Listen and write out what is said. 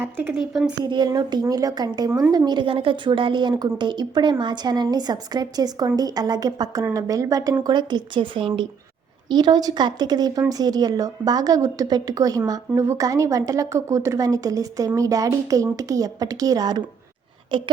కార్తీక దీపం సీరియల్ను టీవీలో కంటే ముందు మీరు గనక చూడాలి అనుకుంటే ఇప్పుడే మా ఛానల్ని సబ్స్క్రైబ్ చేసుకోండి. అలాగే పక్కనున్న బెల్ బటన్ కూడా క్లిక్ చేసేయండి. ఈరోజు కార్తీక దీపం సీరియల్లో బాగా గుర్తుపెట్టుకో హిమ, నువ్వు కానీ వంటలక్క కూతురు అని తెలిస్తే మీ డాడీ ఇక ఇంటికి ఎప్పటికీ రారు.